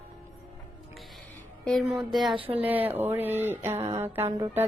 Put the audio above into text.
এর মধ্যে আসলে ওর এই কাণ্ডটা।